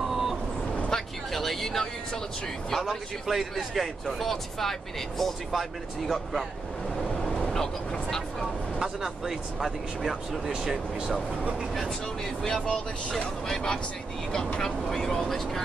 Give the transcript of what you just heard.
Thank you, Kelly. You know you tell the truth. How long had you played in this game, Tony? 45 minutes. 45 minutes and you got cramp. No, I got cramp after. As an athlete, I think you should be absolutely ashamed of yourself. Yeah, Tony, if we have all this shit on the way back saying that you got cramp or you're all this kind